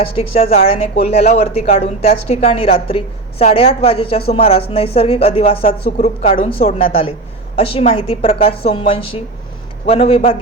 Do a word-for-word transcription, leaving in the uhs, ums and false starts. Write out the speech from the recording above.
प्लास्टिकच्या जाळ्याने कोल्ह्याला वरती काढून त्याच ठिकाणी रात्री साडेआठ वाजेच्या सुमारास नैसर्गिक अधिवासात सुखरूप काढून सोडण्यात आले, अशी माहिती प्रकाश सोमवंशी, वनविभागीय.